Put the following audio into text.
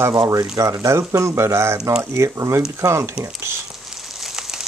I've already got it open, but I have not yet removed the contents.